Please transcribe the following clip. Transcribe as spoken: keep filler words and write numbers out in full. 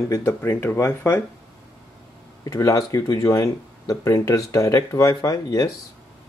With the printer Wi-Fi. It will ask you to join the printer's direct Wi-Fi. Yes.